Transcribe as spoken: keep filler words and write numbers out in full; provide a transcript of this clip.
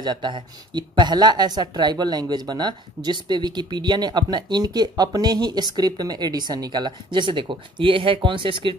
जाता है। ये पहला ऐसा ट्राइबल लैंग्वेज बना जिस पे विकिपीडिया ने अपना इनके अपने ही स्क्रिप्ट में एडिशन निकाला। जैसे देखो ये है कौन से स्क्रिप्ट।